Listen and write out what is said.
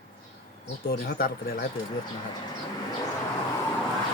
หกตัวนี้เขาตัดก็ได้หลายเติบอยู่นะครับ